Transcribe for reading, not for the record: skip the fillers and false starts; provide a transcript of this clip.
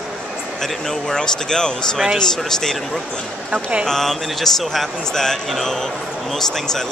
I didn't know where else to go, so I just sort of stayed in Brooklyn. Okay. And it just so happens that, you know, most things I